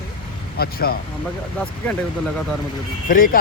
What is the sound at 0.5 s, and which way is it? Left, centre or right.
Speech, left.